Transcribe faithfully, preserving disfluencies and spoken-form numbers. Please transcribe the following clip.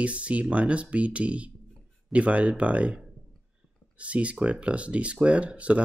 C minus B T divided by c squared plus d squared. So that